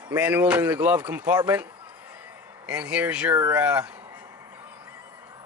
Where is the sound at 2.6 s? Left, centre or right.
Centre.